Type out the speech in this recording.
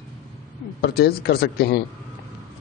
Purchase कर सकते हैं।